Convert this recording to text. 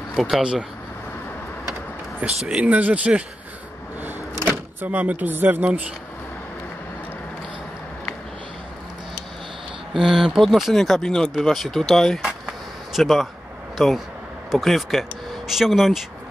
Pokażę jeszcze inne rzeczy, co mamy tu z zewnątrz. Podnoszenie kabiny odbywa się tutaj. Trzeba tą pokrywkę ściągnąć.